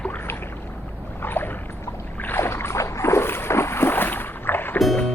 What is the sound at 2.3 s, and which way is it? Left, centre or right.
Boat, left.